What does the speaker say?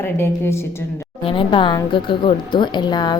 റെഡിയാക്കി വെച്ചിട്ടുണ്ട്. അങ്ങനെ ബാങ്കൊക്കെ കൊടുത്തു. എല്ലാവരും.